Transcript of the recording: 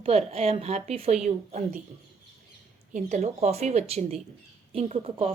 Super, I'm happy for you అంది. ఇంతలో coffee వచ్చింది. ఇంకొక కాఫీ.